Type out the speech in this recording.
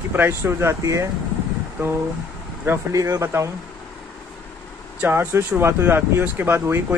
की प्राइस हो जाती है। तो रफली अगर बताऊँ 400 शुरुआत हो जाती है, उसके बाद वही कोई।